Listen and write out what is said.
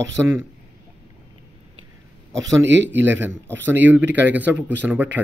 Option A, 11. Option A will be the correct answer for question number 30.